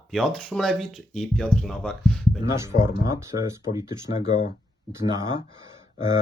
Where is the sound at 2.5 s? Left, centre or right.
Centre.